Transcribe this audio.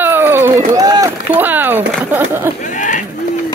Wow.